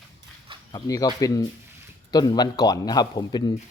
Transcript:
ครับนี่ก็เป็น ต้นวันก่อนนะครับ ผมเป็น